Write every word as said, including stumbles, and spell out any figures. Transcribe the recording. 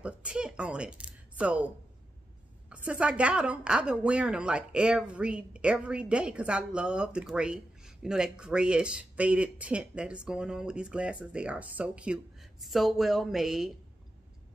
Of tint on it. So since I got them, I've been wearing them like every every day because I love the gray, you know, that grayish faded tint that is going on with these glasses. They are so cute, so well made.